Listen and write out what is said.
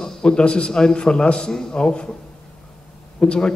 Und das ist ein Verlassen auch unserer